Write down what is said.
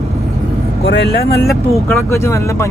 കുറെ എല്ലാം നല്ല പൂക്കളൊക്കെ വെച്ച് നല്ല.